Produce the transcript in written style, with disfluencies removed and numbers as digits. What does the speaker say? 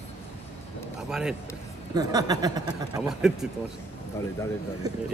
暴れって。暴れって言ってました。誰誰誰。